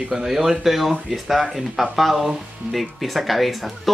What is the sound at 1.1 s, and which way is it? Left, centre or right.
Speech, centre.